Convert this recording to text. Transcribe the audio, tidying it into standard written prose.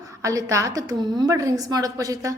ಅಲ್ಲಿ ತಾತ ತುಂಬ ಡ್ರಿಂಕ್ಸ್ ಮಾಡೋದು ಪೋಷಿತ.